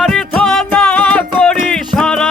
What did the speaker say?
প্রার্থনা করি সারা।